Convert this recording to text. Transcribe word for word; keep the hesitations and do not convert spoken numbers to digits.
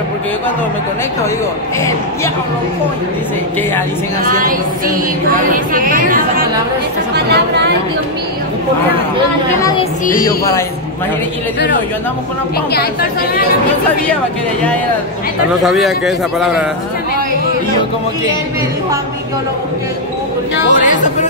Porque yo cuando me conecto digo, el diablo, coño. Dice, que ya dicen así. Ay, sí, esa palabra, esa palabra, ay, Dios mío. ¿Para qué la decís? Y yo para imagínate, y le digo, yo andamos con la pampa. Es que hay personas yo no sabía que de allá era. No sabía que esa palabra era. Y yo como que... Y él me dijo a mí, yo lo busqué en Google. No. Por eso, pero